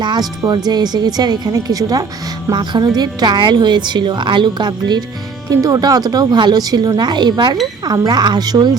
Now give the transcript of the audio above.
Last পর্যায়ে এসে গেছে। আর এখানে কিছুটা মাখানো দিয়ে ট্রায়াল হয়েছিল আলু কাবলির, কিন্তু ওটা অতটাও ভালো ছিল না। এবার আমরা আসল